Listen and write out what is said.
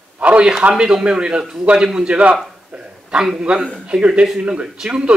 바로 이 한미동맹으로 인해서 두 가지 문제가 당분간 해결될 수 있는 거예요. 지금도.